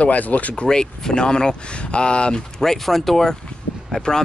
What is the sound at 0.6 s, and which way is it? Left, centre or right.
Speech, centre.